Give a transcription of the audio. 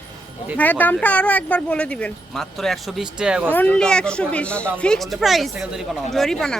ভাইয়া, দামটা আরো একবার বলে দিবেন। মাত্র 120 টাকা গজ। Only 120, fixed price, জরিমানা।